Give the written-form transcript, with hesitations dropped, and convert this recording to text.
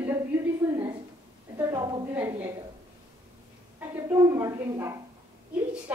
A beautiful nest at the top of the ventilator. I kept on monitoring that. Each